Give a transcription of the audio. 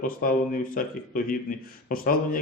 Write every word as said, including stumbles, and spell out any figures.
Прославлений усякий, хто гідний, прославлення.